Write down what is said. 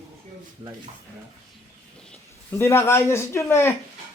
Live isda. Hindi nakain niya si Jun eh.